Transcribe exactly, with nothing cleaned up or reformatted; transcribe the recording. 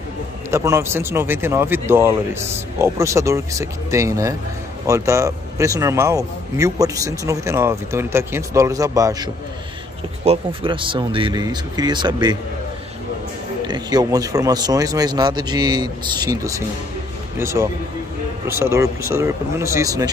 Tá por novecentos e noventa e nove dólares. Qual o processador que isso aqui tem, né? Olha, tá preço normal mil quatrocentos e noventa e nove, então ele tá quinhentos dólares abaixo. Só que qual a configuração dele? Isso que eu queria saber. Tem aqui algumas informações, mas nada de distinto assim. Olha só. Processador, processador, pelo menos isso, né?